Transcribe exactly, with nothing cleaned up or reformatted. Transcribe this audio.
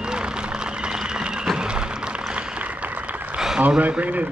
All right, bring it in.